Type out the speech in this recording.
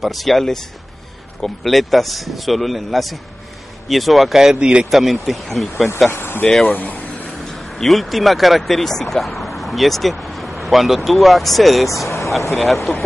Parciales, completas, solo el enlace, y eso va a caer directamente a mi cuenta de Evernote. Y última característica, y es que cuando tú accedes a crear tu